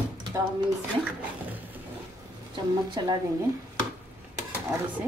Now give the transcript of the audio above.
तो हम इसमें चम्मच चला देंगे और इसे।